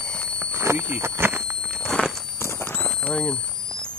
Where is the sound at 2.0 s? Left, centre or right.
Left.